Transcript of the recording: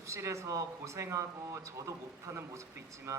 실에서 고생하고 저도 못하는 모습도 있지만.